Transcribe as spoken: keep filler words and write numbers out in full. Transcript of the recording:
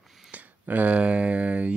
آه.